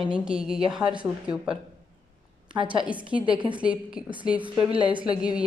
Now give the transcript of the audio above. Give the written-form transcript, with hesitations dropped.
की गई है हर सूट के ऊपर। अच्छा, इसकी देखें स्लीव्स पे भी लेस लगी हुई है।